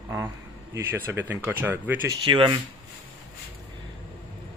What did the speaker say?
O, dzisiaj sobie ten kociołek wyczyściłem.